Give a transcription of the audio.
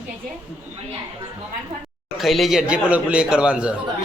ખાઈ લેજે, જે પેલો પેલું એ કરવાનું છે.